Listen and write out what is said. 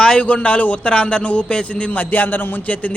వాయుగుండాలు ఉత్తరాంధ్రను ఊపేసింది, మధ్యాంధ్రను ముంచెత్తింది.